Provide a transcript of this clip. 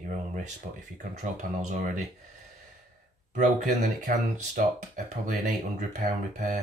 Your own risk, but if your control panel's already broken, then it can stop probably an £800 repair.